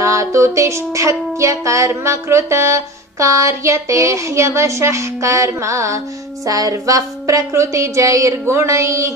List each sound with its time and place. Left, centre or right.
0.0 s music: right
6.4 s music: right